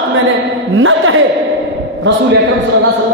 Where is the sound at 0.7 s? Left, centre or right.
Right.